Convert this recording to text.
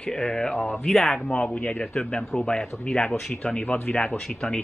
A virágmag, ugye egyre többen próbáljátok virágosítani, vadvirágosítani.